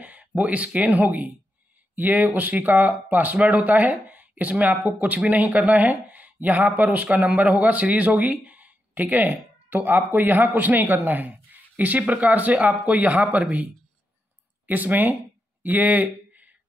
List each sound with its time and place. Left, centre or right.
0.0 s a man's voice: right
14.7 s speech: right
15.6 s a sound: right